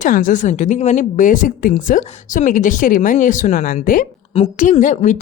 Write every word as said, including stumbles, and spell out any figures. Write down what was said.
Chances ఉంటుంది. ఇవన్నీ basic things. So మీకు జస్ట్ రిమైండ్ చేస్తున్నాను అంతే. ముఖ్యంగా.